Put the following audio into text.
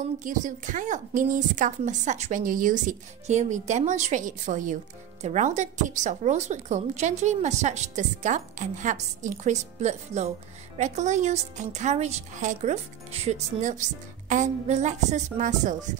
Gives you kind of mini scalp massage when you use it. Here we demonstrate it for you. The rounded tips of rosewood comb gently massage the scalp and helps increase blood flow. Regular use encourages hair growth, shoots nerves, and relaxes muscles.